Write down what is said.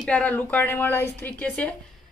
प्यारा लुक आने वाला है इस तरीके से।